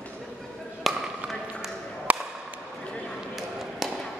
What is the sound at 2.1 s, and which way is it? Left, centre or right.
Whip, right.